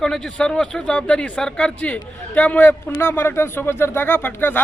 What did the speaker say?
करण्याची सर्वस्व जबाबदारी सरकारची. त्यामुळे पुन्हा मराठ्यांसोबत जर दगा फटका झाला.